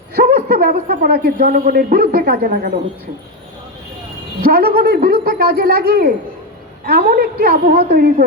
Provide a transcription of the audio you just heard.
সমস্ত ব্যবস্থাপনাকে জনগণের বিরুদ্ধে কাজে লাগানো হচ্ছে। জনগণের বিরুদ্ধে কাজে লাগিয়ে এমন একটি আবহাওয়া তৈরি।